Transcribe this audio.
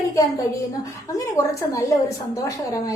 കഴിയുന്നു. അങ്ങനെ കുറച്ച് നല്ല ഒരു സന്തോഷകരമായ.